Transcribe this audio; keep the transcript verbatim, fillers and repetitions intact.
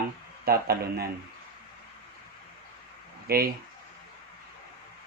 Tatalunan. Okay?